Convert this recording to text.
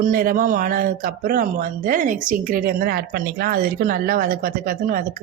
பொன்னிறமாக ஆனதுக்கப்புறம் நம்ம வந்து நெக்ஸ்ட் இன்க்ரீடியன்ட் வந்து ஆட் பண்ணிக்கலாம். அது வரைக்கும் நல்லா வதக்கு வதக்கு வதக்குன்னு வதக்கு.